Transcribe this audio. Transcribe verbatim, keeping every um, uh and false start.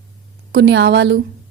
కొన్ని ఆవాలు.